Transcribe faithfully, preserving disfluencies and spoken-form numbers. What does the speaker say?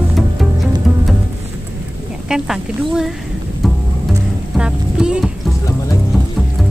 Ya kan tang kedua. Tapi Selama lagi.